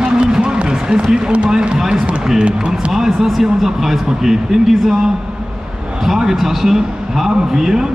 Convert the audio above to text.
Machen nun Folgendes. Es geht um ein Preispaket. Und zwar ist das hier unser Preispaket. In dieser Tragetasche haben wir.